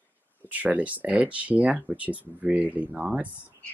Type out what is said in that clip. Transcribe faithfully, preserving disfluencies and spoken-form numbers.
The trellis edge here, which is really nice.